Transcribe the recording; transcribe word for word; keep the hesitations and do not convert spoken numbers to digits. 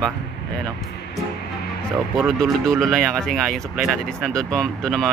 Ayan o. So puro dulo-dulo lang yan kasi nga yung supply natin is nandun pa doon naman.